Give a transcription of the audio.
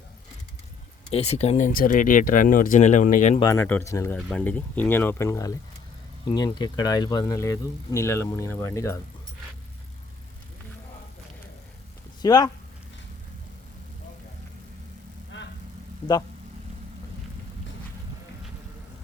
AC condenser, radiator అన్నీ ఒరిజినలే ఉన్నాయి కానీ బానట్ ఒరిజినల్ కాదు బండిది. ఇంజన్ ఓపెన్ కాలే. ఇంజన్కి ఎక్కడ ఆయిల్ పదన లేదు. నీళ్ళలో మునిగిన బండి కాదు. శివా దా.